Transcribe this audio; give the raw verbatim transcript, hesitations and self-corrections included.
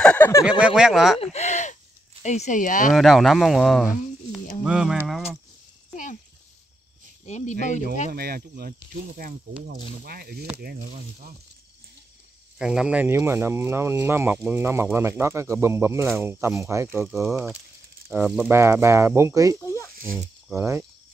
Quét quét quét nữa. Y xì à. Ừ, đầu nấm không à. Mơ màng lắm không? Để em đi bơi chỗ khác. Đây chút nữa xuống cái phan cũ không nó quái ở dưới cái chỗ này nữa coi thì có. Càng nấm này nếu mà nó nó nó mọc nó mọc ra mặt đất cái cỡ bùm bùm là tầm khoảng cỡ cỡ ba ba bốn ký. Ừ, rồi đấy.